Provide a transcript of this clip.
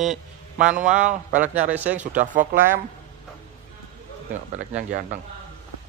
Manual, peleknya racing, sudah fog lamp. Tengok peleknya ganteng.